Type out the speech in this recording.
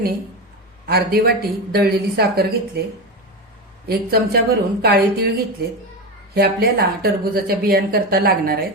अर्धी वाटी दळलेली साखर घेतले, एक चमचा भरून काळे तीळ घेतले. हे आपल्याला टरबूजाच्या बियांकरता लागणार आहेत.